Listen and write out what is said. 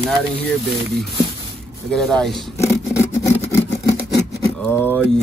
Not in here, baby. Look at that ice. Oh, yeah.